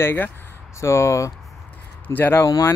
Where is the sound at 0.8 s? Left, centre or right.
Left.